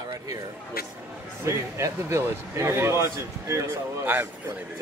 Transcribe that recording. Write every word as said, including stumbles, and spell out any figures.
Right here was sitting at the Village interviewing. Watch it. Yes, I was. I have plenty of videos.